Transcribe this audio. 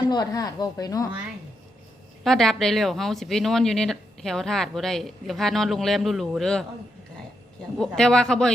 มรอดธาตุเว้าไปเนาะ ไม่ ระดับได้แล้วเฮาสิไปนอนอยู่ในแถวธาตุบ่ได้เดี๋ยวพานอนโรงแรมหรูๆเด้อ โอ้ยเขียว แต่ว่าเขาบ่